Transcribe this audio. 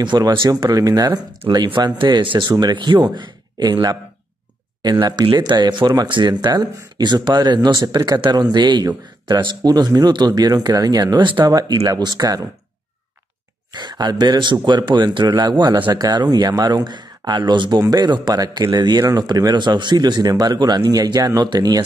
Información preliminar, la infante se sumergió en la pileta de forma accidental y sus padres no se percataron de ello. Tras unos minutos vieron que la niña no estaba y la buscaron. Al ver su cuerpo dentro del agua, la sacaron y llamaron a los bomberos para que le dieran los primeros auxilios. Sin embargo, la niña ya no tenía